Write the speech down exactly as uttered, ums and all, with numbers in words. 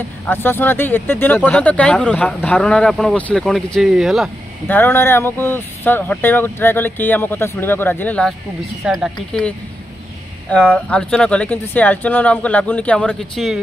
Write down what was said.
ଆଶ୍ୱାସନା ଦେଇ ଏତେ ଦିନ ପର୍ଯ୍ୟନ୍ତ କାହିଁ ଘୁରଉଛନ୍ତି? ଧାରଣାରେ ଆପଣ ବସିଲେ, କ'ଣ କିଛି ହେଲା? ଧାରଣାରେ ଆମକୁ ହଟେଇବାକୁ ଟ୍ରାଏ କଲେ, କେହି ଆମ କଥା ଶୁଣିବାକୁ ରାଜି ନାହିଁ। ଲାଷ୍ଟକୁ ବିସି ସାର୍ ଡାକିକି ଆଲୋଚନା କଲେ, କିନ୍ତୁ ସେ ଆଲୋଚନାରୁ ଆମକୁ ଲାଗୁନି କି ଆମର କିଛି।